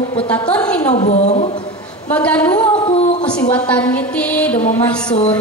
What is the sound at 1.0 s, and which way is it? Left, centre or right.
Speech, left.